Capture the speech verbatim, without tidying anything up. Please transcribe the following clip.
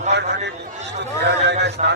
ঘাটের নির্দিষ্ট ঘেরা জায়গায় স্নান।